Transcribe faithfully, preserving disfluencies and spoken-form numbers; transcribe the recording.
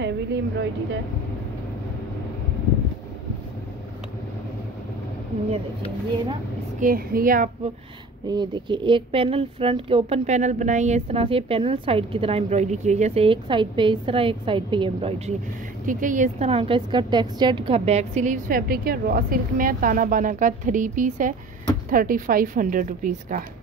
Heavily embroidered है। ये देखिए, ये ना इसके ये आप ये देखिए एक पैनल फ्रंट के ओपन पैनल बनाई है इस तरह से, ये पैनल साइड की तरह एम्ब्रॉयडरी की हुई है, जैसे एक साइड पे इस तरह, एक साइड पे ये एम्ब्रॉयडरी, ठीक है। ये इस तरह का इसका टेक्सचर्ड का back sleeves fabric है, रॉ सिल्क में है, ताना बाना का थ्री पीस है, thirty five hundred rupees का।